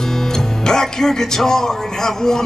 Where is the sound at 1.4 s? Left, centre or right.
Centre.